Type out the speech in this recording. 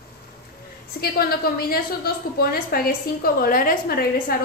Así que cuando combiné esos dos cupones pagué $5, me regresaron.